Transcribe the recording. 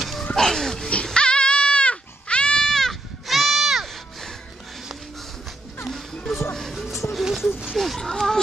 Ah! Ah! Help!